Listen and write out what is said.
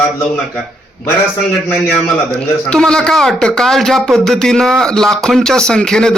वाद लावू नका. बऱ्याच संघटनांनी आम्हाला धनगर तुम्हाला काय वाटतं, काल ज्या पद्धतीनं लाखोंच्या संख्येने